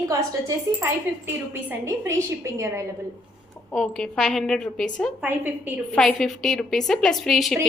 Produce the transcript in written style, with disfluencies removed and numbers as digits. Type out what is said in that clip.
Cost వచ్చేసి ₹550 అండి, free shipping available. Okay, ₹500. ₹550. ₹550 plus free shipping.